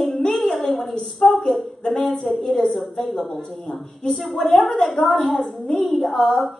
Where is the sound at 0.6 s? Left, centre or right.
Left.